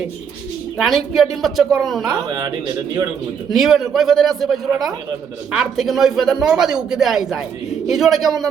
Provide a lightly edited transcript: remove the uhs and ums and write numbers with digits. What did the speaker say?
Running peer ডিম বাচ্চা করানো না? না ভাই, রানিং না, এটা নিউ মডেল কবুতর। নিউ এডের কয় ফেদার আছে ভাই জোড়াটা? 8 থেকে 9 ফেদার। 8 থেকে 9 ফেদার, নর্মালি উকে দেওয়াই যায়। এই জোড়া কেমন দাম?